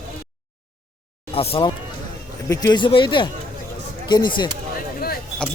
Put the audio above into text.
আসসালাম, বিক্রি হয়েছে ভাই এটা? কে নিছে?